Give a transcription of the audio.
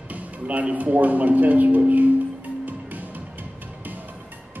94 and 110 switch.